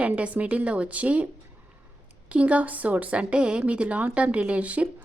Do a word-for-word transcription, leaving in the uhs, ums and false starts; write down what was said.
Ten days మిడిల్లో వచ్చి king of swords, అంటే మీది long term relationship.